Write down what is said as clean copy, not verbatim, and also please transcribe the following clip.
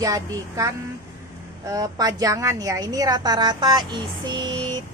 Jadikan pajangan ya. Ini rata-rata isi